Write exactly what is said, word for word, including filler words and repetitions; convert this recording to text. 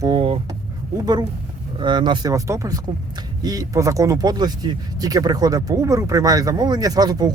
По Uber е, на Севастопольську. І по закону подлості тільки приходить по Uber, приймаю замовлення, сразу по.